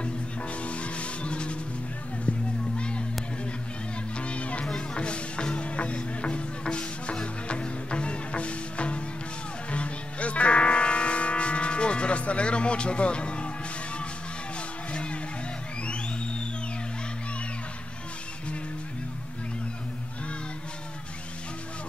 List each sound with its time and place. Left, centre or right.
0.7 s music: left
2.3 s a sound: left
2.8 s children playing: left
4.2 s music: left
14.9 s music: left